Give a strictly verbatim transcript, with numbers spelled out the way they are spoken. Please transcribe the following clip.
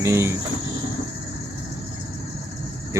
নেই।